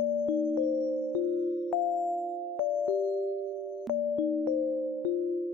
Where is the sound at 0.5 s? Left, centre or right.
Left.